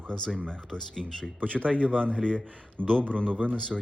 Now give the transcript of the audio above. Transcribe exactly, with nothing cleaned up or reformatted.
Займе хтось інший. Почитай Євангеліє, добру новину сьогодні.